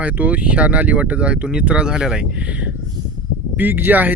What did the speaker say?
आहे तो ह्या नाली वाटत आहे तो निचरा झालेला आहे. पीक जे आहे.